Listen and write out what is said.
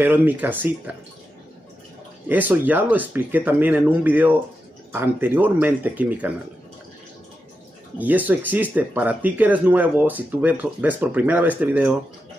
Pero en mi casita. Eso ya lo expliqué también en un video anteriormente aquí en mi canal. Y eso existe para ti que eres nuevo. Si tú ves por primera vez este video,